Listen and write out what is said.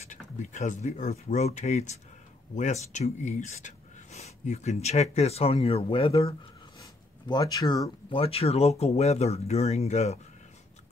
Because the Earth rotates west to east. You can check this on your weather. Watch your local weather during the